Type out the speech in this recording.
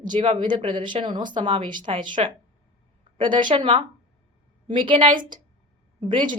જેવા વિવિધ પ્રદર્શનોનો સમાવેશ થાય છે. પ્રદર્શનમાં મિકેનાઇઝ્ડ બ્રિજ.